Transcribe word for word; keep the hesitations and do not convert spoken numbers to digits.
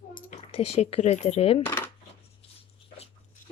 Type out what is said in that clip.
Teşekkür ederim.